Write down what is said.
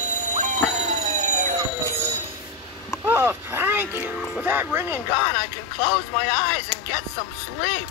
Oh, thank you. With that ringing gone, I can close my eyes and get some sleep.